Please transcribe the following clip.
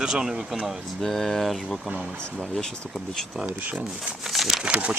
Державний виконавець. Держвиконавець, да. Я сейчас только дочитаю решение. Я хочу.